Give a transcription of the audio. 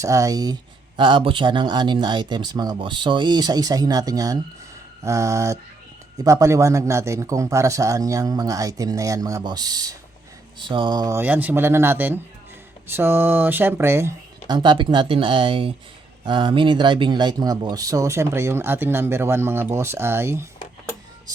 Ay aabot siya ng anim na items, mga boss. So iisa-isahin natin yan at ipapaliwanag natin kung para saan yung mga item na yan, mga boss. So yan, simulan na natin. So syempre, ang topic natin ay mini driving light, mga boss. So syempre, yung ating number 1, mga boss, ay